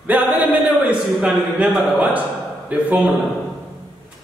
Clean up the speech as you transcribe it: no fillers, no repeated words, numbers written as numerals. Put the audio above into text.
There are very many ways you can remember the what? The formula.